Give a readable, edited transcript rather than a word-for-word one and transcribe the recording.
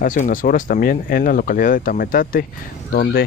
Hace unas horas también en la localidad de Tametate, donde